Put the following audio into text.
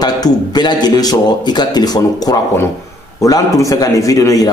Contactw bɛɛ lajɛlen sɔrɔ i ka telefɔni kura kɔnɔ. O la, an tun fɛ ka nin video yira.